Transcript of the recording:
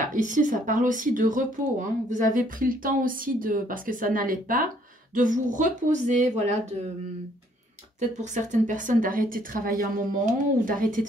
Ici, ça parle aussi de repos, hein. Vous avez pris le temps aussi de, parce que ça n'allait pas, de vous reposer, voilà, de peut-être pour certaines personnes d'arrêter de travailler un moment ou d'arrêter de